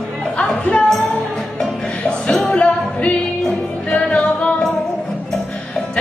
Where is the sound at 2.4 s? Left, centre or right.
Left.